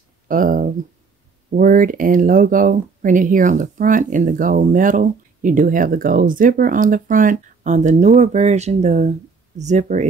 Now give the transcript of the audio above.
word and logo printed here on the front in the gold metal. You do have the gold zipper on the front. On the newer version, the zipper